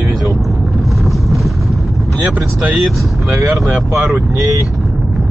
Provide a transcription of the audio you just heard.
Видел. Мне предстоит, наверное, пару дней.